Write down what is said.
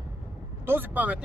Този паметник